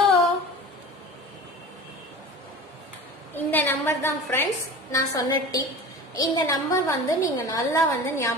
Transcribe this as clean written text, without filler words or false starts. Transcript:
இந்த நம்பர் தான் ஃப்ரெண்ட்ஸ் நான் சொன்ன டிப். இந்த நம்பர் வந்து நீங்க நல்லா வந்து ஞாபகம்.